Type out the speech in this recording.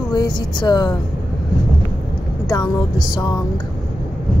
Lazy to download the song.